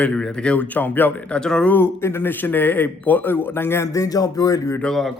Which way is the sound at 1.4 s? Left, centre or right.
Centre.